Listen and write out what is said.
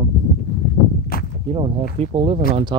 You don't have people living on top.